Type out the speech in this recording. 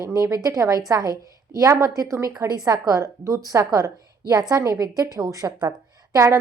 नैवेद्य ठेवायचा आहे. यामध्ये तुम्ही खडीसाखर, दूध साखर याचा नैवेद्य ठेवू शकतात. त्यानंतर.